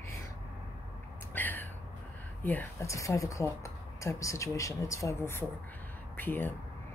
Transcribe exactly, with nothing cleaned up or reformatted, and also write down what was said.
Yeah, that's a five o'clock type of situation. It's five oh four P M.